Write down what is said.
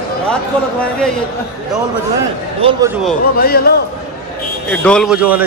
रात को लगवाएंगे ये ढोल बजवाएं। ढोल बजवाओ। ओ भाई हेलो, ये ढोल बजवाने।